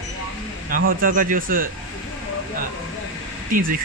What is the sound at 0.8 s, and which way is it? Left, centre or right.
Speech, right.